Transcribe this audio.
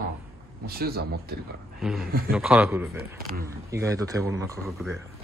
もうシューズは持ってるから。うん。カラフルで、意外と手頃な価格で。